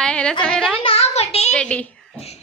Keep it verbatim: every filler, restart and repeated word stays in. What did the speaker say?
है ना सवेरा? रेडी।